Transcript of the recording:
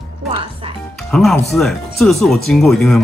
哇塞，很好吃哎，这个是我经过一定会。